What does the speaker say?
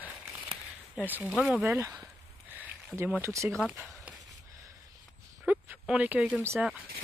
Elles sont vraiment belles. Regardez-moi toutes ces grappes. On les cueille comme ça.